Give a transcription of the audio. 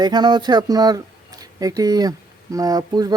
এখানে হচ্ছে আপনার একটি পুশ।